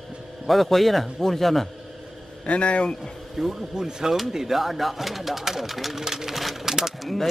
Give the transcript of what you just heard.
Bao giờ khuấy nào, phun xem nào. Đây này chú cứ phun sớm thì đỡ được cái. Đây.